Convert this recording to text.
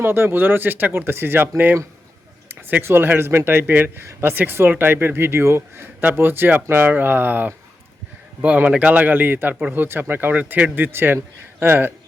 মাধ্যমে বোঝানোর চেষ্টা করতেছি যে আপনি সেক্সুয়াল হ্যারাসমেন্ট টাইপের বা সেক্সুয়াল টাইপের ভিডিও, তারপর হচ্ছে আপনার মানে গালাগালি, তারপর হচ্ছে আপনার কারোর থ্রেট দিচ্ছেন, হ্যাঁ।